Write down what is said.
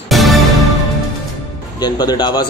जनपद इटावा।